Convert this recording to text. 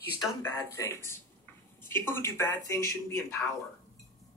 He's done bad things. People who do bad things shouldn't be in power.